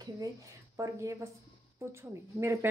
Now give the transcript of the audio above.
हुए पर ये बस पूछो नहीं, मेरे।